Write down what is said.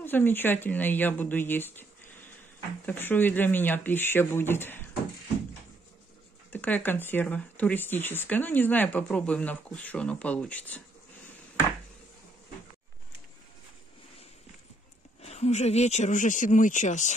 Замечательно, и я буду есть. Так что и для меня пища будет. Такая консерва туристическая. Ну, не знаю, попробуем на вкус, что оно получится. Уже вечер, уже 7-й час.